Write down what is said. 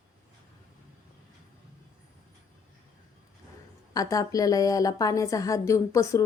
आता आपल्याला याला पाण्याचा हात देऊन पसरून.